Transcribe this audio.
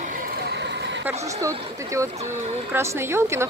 Хорошо, что вот эти вот украшенные елки.